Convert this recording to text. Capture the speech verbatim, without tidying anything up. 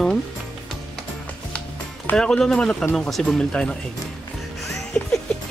Kaya ko lang naman natanong kasi bumili tayo ng egg.